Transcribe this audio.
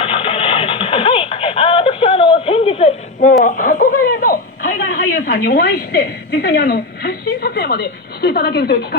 はい、私は先日もう憧れの海外俳優さんにお会いして、実際に写真撮影までしていただけるという機会。